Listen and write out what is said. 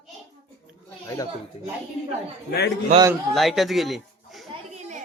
काय दाखवू इथे? मग लाईटच गेली.